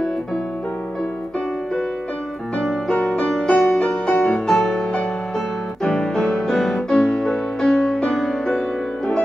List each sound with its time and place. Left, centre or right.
2.9 s music: centre
5.9 s music: centre